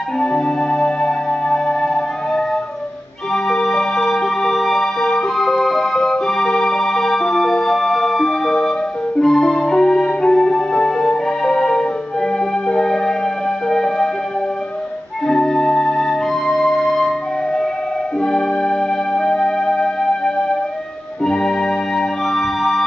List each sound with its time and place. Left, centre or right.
0.2 s music: centre
3.4 s music: centre
15.2 s music: centre
18.2 s music: centre